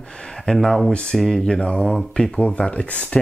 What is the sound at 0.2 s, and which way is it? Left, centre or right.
Speech, centre.